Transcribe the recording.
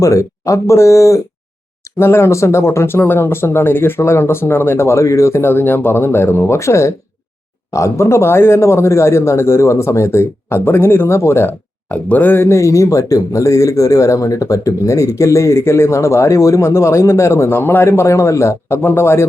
അക്ബർ നല്ല കണ്ടസ്റ്റന്റാ, പൊട്ടൻഷ്യൽ ഉള്ള കണ്ടസ്റ്റന്റ് ആണ്, എനിക്ക് ഇഷ്ടമുള്ള കണ്ടസ്റ്റന്റ് ആണെന്ന് എന്റെ പല വീഡിയോസിന്റെ അത് ഞാൻ പറഞ്ഞിട്ടുണ്ടായിരുന്നു. പക്ഷേ അക്ബറിന്റെ ഭാര്യ തന്നെ പറഞ്ഞൊരു കാര്യം എന്താണ്, കയറി വന്ന സമയത്ത് അക്ബർ ഇങ്ങനെ ഇരുന്നാൽ പോരാ, അക്ബറിന് ഇനിയും പറ്റും, നല്ല രീതിയിൽ കയറി വരാൻ വേണ്ടിയിട്ട് പറ്റും, ഇങ്ങനെ ഇരിക്കല്ലേ ഇരിക്കല്ലേ എന്നാണ് ഭാര്യ പോലും അന്ന് പറയുന്നുണ്ടായിരുന്നത്. നമ്മളാരും പറയണതല്ല, അക്ബറിന്റെ ഭാര്യ.